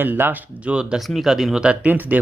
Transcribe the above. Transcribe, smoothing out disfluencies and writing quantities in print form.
Last जो दशमी का दिन होता है, 10th day.